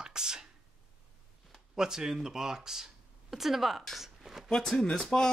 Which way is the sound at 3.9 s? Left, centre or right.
Centre.